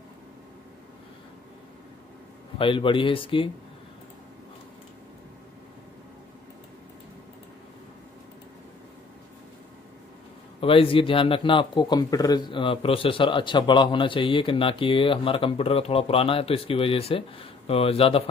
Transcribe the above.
File बड़ी है इसकी। और गाइस ये ध्यान रखना आपको कंप्यूटर प्रोसेसर अच्छा बड़ा होना चाहिए कि ना कि ये हमारा कंप्यूटर का थोड़ा पुराना है तो इसकी वजह से ज़्यादा।